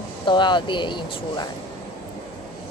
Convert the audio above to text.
都要列印出来。